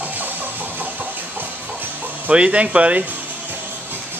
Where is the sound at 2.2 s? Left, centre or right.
Right.